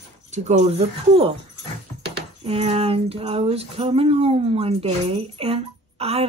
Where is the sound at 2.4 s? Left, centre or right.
Centre.